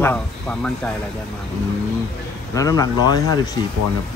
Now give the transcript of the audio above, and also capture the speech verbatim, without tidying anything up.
ก็ความมั่นใจอะไรได้มา อืมแล้วน้ำหนักร้อยห้าสิบสี่ปอนด์ครับ